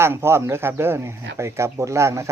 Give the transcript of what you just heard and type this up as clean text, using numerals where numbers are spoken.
างพร้อมเด้อครับเด้อนี่ให้ไปกลับบนล่างนะครับ